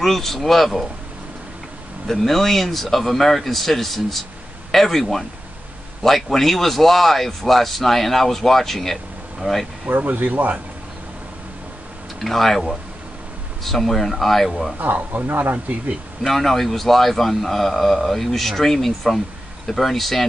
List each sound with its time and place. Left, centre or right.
0.0 s a man's voice: centre
2.0 s a man's voice: centre
9.4 s speech: right
9.8 s speech: right
12.2 s a man's voice: centre
15.2 s speech: right
16.2 s a man's voice: centre